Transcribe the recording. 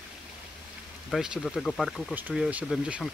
Wejście do tego parku kosztuje 70